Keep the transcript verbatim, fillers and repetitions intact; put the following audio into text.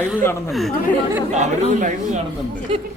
Live കാണുന്നുണ്ട്, അവരിത് live കാണുന്നുണ്ട്.